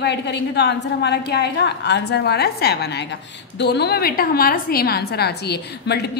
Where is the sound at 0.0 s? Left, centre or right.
Left.